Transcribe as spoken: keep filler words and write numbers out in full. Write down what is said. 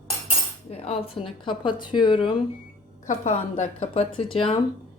Ve altını kapatıyorum. Kapağını da kapatacağım.